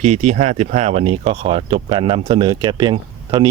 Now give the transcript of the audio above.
ที่ 55 วันนี้ก็ขอจบการนำเสนอแกเพียงเท่านี้